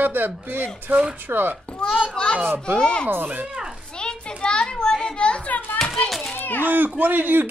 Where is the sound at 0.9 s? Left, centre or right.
Right.